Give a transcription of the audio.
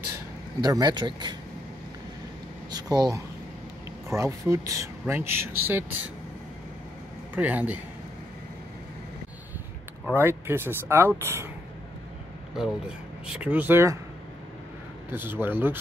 They're metric. It's called Crowfoot wrench set. Pretty handy. All right, pieces out. Got all the screws there. This is what it looks